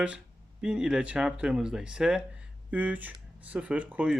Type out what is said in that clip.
1000 ile çarptığımızda ise 3 0 koyuyoruz.